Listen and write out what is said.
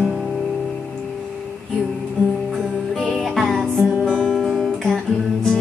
ゆっくり朝を感じ。